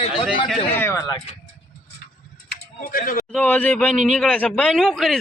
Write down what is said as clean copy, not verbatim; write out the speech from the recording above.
તો અજયભાઈ ની નીકળે છે. ભાઈ, શું કરી?